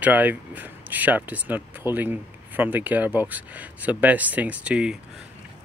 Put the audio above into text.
Drive shaft is not pulling from the gearbox. So best things to